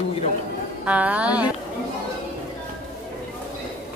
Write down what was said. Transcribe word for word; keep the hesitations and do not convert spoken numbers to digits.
아.